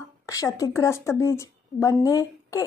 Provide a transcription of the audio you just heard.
ક્ષતિગ્રસ્ત બીજ બંને કે.